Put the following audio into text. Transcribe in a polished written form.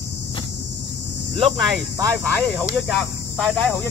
Lúc này tay phải thì hữu dưới cao, tay trái hữu dưới.